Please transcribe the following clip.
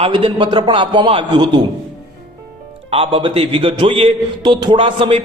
આવેદનપત્ર પણ આપવામાં આવ્યું હતું. આ બાબતે વિગત જોઈએ તો થોડા સમય